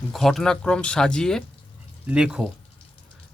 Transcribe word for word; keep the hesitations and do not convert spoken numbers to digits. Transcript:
ঘটনাক্রম সাজিয়ে লেখো।